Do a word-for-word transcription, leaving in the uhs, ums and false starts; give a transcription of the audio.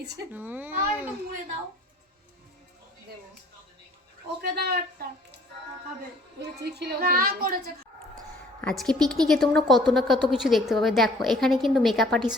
আর একটু মুড়ে দাও। ওকে দাও একটা, ও খাবে। না করেছে। আজকে পিকনিকে তোমরা কত না কত কিছু দেখতে পাবে। দেখো, এখানে কিন্তু মেকআপ আর্টিস্ট।